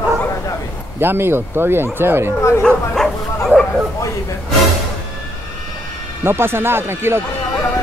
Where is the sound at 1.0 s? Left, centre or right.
Right.